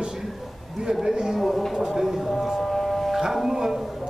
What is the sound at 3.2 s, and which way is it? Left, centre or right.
Speech, centre.